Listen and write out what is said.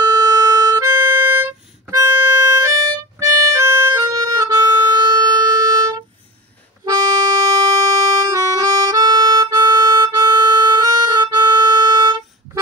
(no speech)